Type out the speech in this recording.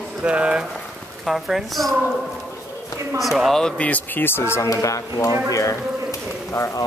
The conference. So all of these pieces on the back wall here are all